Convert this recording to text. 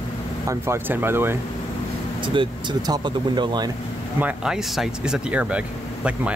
I'm 5'10", by the way. To the top of the window line. My eyesight is at the airbag. Like my